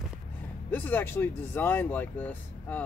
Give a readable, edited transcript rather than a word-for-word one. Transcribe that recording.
This is actually designed like this.